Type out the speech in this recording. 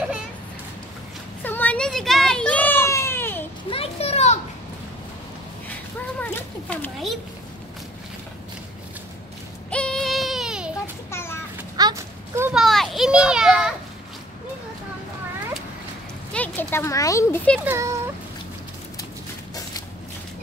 Semuanya juga, yeay. Naik truk. Mama, yuk kita main. Aku bawa ini ya. Ini loh teman-teman. Yuk kita main di situ.